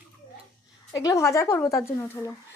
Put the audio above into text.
এগুলো ভাজা করবো, তার জন্য উঠালো।